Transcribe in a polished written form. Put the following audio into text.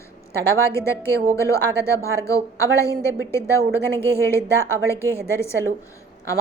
ತಡವಾಗಿದ್ದಕ್ಕೆ ಹೋಗಲು ಆಗದ ಭಾರ್ಗವ್ ಅವಳ ಹಿಂದೆ ಬಿಟ್ಟಿದ್ದ ಹುಡುಗನಿಗೆ ಹೇಳಿದ್ದ ಅವಳಿಗೆ ಹೆದರಿಸಲು.